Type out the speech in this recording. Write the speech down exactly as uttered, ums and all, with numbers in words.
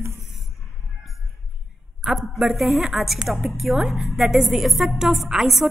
अब बढ़ते हैं आज के टॉपिक की ओर, that is the effect of iso.